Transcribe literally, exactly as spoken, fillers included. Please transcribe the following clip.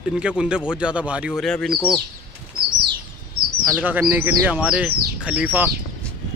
इनके कुंदे बहुत ज़्यादा भारी हो रहे हैं। अब इनको हल्का करने के लिए हमारे खलीफा।